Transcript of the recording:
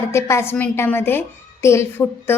4 ते 5 मिनटामध्ये तेल फुटतं.